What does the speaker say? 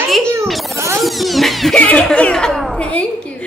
Thank you. Thank you.